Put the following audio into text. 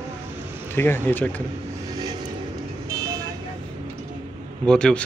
ठीक है, ये चेक करें, बहुत ही।